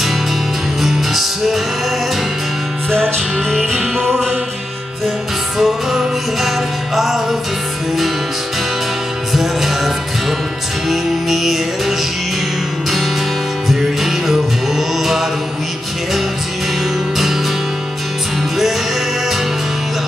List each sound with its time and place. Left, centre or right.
0.8 s music: centre
2.9 s music: left
5.6 s music: centre
9.3 s music: centre
13.7 s music: centre